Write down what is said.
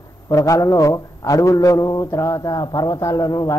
పూర్వకాలంలో అడవుల్లోనూ తర్వాత పర్వతాల్లోనూ.